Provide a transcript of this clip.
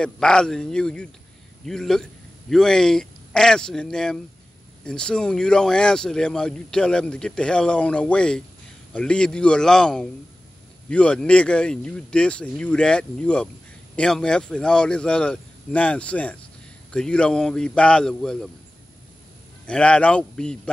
Bothering you, you look, you ain't answering them, and soon you don't answer them, or you tell them to get the hell on away, or leave you alone. You a nigger, and you this, and you that, and you a MF, and all this other nonsense, because you don't want to be bothered with them. And I don't be